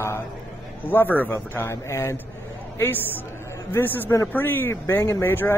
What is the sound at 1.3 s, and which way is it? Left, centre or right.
Speech, left.